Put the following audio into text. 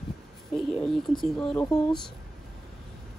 Right here, you can see the little holes.